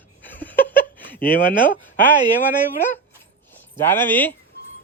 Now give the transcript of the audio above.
ఏమన్నావు? ఏమన్నావు ఇప్పుడు జానవి?